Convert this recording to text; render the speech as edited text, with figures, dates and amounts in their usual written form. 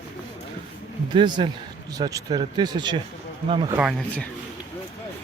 Дизель за 4000 на механіці.